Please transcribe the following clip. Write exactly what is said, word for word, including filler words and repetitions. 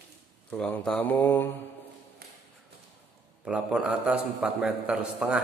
Ruang tamu, plafon atas empat meter setengah.